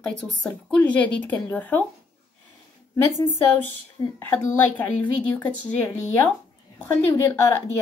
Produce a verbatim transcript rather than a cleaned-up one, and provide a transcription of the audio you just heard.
يتوصل بكل جديد كنلوحو. ما تنساوش حد ال like على الفيديو كتشجيع ليا، وخليو لي الآراء ديالكم.